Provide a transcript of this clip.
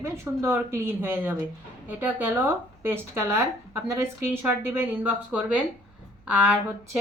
সুন্দর ক্লিন হয়ে যাবে। এটা গেল পেস্ট কালার। আপনারা স্ক্রিনশট দিবেন, ইনবক্স করবেন। আর হচ্ছে।